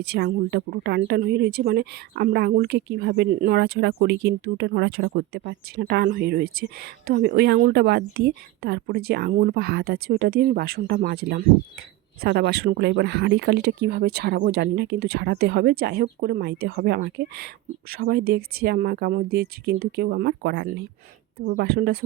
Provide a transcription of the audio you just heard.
আঙুলটা পুরো টান টান হয়ে রয়েছে, মানে আমরা আঙুলকে কীভাবে নড়াচড়া করি কিন্তু ওটা নড়াচড়া করতে পারছি না, টান হয়ে রয়েছে। তো আমি ওই আঙুলটা বাদ দিয়ে তারপরে যে আঙুল বা হাত আছে ওটা দিয়ে আমি বাসনটা মাজলাম, সাদা বাসনগুলো। এবার হাঁড়ি কালিটা কীভাবে ছাড়াবো জানি না, কিন্তু ছাড়াতে হবে, যাই হোক করে মাজতে হবে আমাকে। সবাই দেখছে আমার কামড় দিয়েছে, কিন্তু কেউ আমার করার নেই। তো বাসনটা।